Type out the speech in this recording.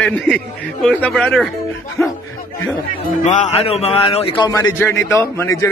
Kumusta, brother? Mga ano, ikaw manager nito? Manager.